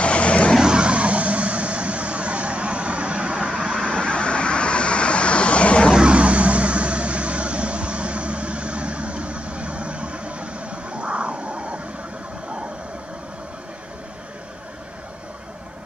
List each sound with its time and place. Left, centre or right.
0.0 s vehicle: left
0.6 s vehicle: right
3.8 s vehicle: left
5.9 s vehicle: right